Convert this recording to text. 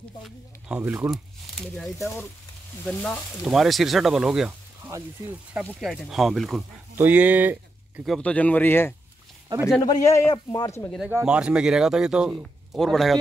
हाँ बिल्कुल, मेरी हाइट है और गन्ना तुम्हारे सिर से डबल हो गया। हाँ जी, सिर 6 फुट की हाइट है। हाँ बिल्कुल। तो ये क्योंकि अब तो जनवरी है, अभी जनवरी है, ये मार्च में गिरेगा। मार्च में गिरेगा तो ये तो और बढ़ेगा।